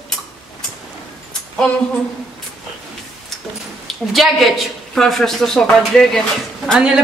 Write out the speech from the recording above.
Dziegieć. Proszę stosować dziegieć, a nie.